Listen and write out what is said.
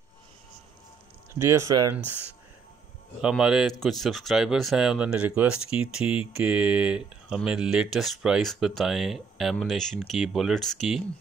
Dear friends, हमारे कुछ subscribers हैं, उन्होंने रिक्वेस्ट की थी कि हमें लेटेस्ट प्राइस बताएं एमुनेशन की, बुलेट्स की।